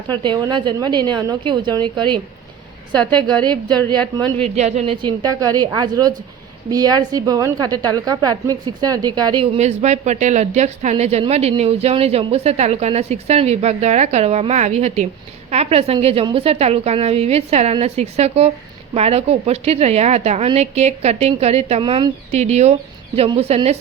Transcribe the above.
રાઠોડ તેઓના જન્મદિને અનોખી ઉજવણી કરી સાથે ગરીબ જરૂરિયાતમંદ વિદ્યાર્થીઓને ચિંતા કરી. આજરોજ બીઆરસી ભવન ખાતે તાલુકા પ્રાથમિક શિક્ષણ અધિકારી ઉમેશભાઈ પટેલ અધ્યક્ષ સ્થાને જન્મદિનની ઉજવણી જંબુસર તાલુકાના શિક્ષણ વિભાગ દ્વારા કરવામાં આવી હતી. આ પ્રસંગે જંબુસર તાલુકાના વિવિધ શાળાના શિક્ષકો, બાળકો ઉપસ્થિત રહ્યા હતા અને કેક કટિંગ કરી તમામ ટીડીઓ જંબુસરને.